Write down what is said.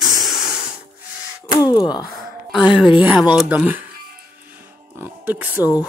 Ugh. I already have all of them. I don't think so.